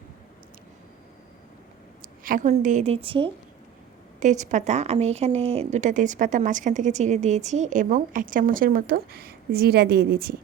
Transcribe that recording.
এখন দিয়ে দিচ্ছি তেজপাতা। আমি এখানে দুটা তেজপাতা মাঝখান থেকে চিড়ে দিয়েছি এবং 1 চামচের মতো জিরা দিয়ে দিয়েছি।